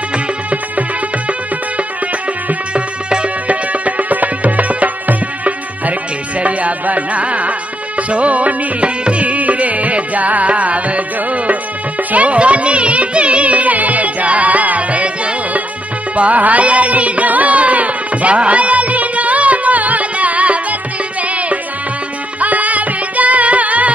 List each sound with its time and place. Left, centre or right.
2.7 s music: right
3.8 s music: right
12.1 s music: right
22.4 s music: right